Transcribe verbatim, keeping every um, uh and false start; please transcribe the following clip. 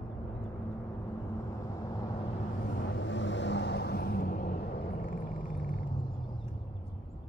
(no speech)